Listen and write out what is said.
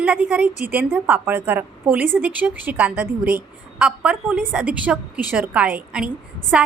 जिल्हाधिकारी जितेंद्र पापळकर, पोलीस अधीक्षक Shrikant Dhiware, upper police अधीक्षक किशोर काळे आणि.